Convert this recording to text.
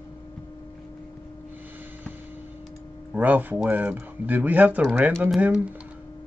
Ralph Webb. Did we have to random him?